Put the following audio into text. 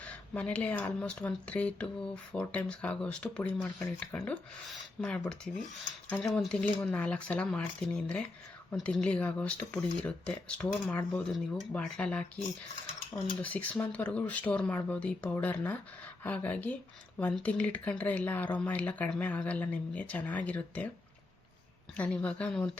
ಮನೇಲೇ ಆಲ್ಮೋಸ್ಟ್ ಒಂದು 3 to 4 ಟೈಮ್ಸ್ಗೆ ಆಗುವಷ್ಟು ಪುಡಿ ಮಾಡ್ಕೊಂಡು ಇಟ್ಕೊಂಡು ಮಾಡಿಬಿಡ್ತೀವಿ. ಅಂದರೆ ಒಂದು ತಿಂಗ್ಳಿಗೆ ಒಂದು 4 ಸಲ ಮಾಡ್ತೀನಿ ಅಂದರೆ ಒಂದು ತಿಂಗ್ಳಿಗೆ ಆಗುವಷ್ಟು ಪುಡಿ ಇರುತ್ತೆ. ಸ್ಟೋರ್ ಮಾಡ್ಬೋದು ನೀವು, ಬಾಟ್ಲಲ್ಲಿ ಹಾಕಿ ಒಂದು 6 ಮಂತ್ವರೆಗೂ ಸ್ಟೋರ್ ಮಾಡ್ಬೋದು ಈ ಪೌಡರ್ನ. ಹಾಗಾಗಿ ಒಂದು ತಿಂಗ್ಳು ಇಟ್ಕೊಂಡ್ರೆ ಎಲ್ಲ ಅರೋಮ ಎಲ್ಲ ಕಡಿಮೆ ಆಗಲ್ಲ ನಿಮಗೆ, ಚೆನ್ನಾಗಿರುತ್ತೆ. ನಾನಿವಾಗ ಒಂದು